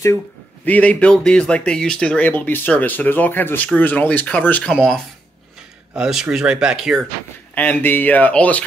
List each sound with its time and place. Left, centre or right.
0.7 s speech: centre
5.9 s speech: centre
7.5 s speech: left